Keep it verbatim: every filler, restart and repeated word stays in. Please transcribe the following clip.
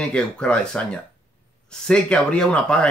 Que buscar a Adesanya. Sé que habría una paga.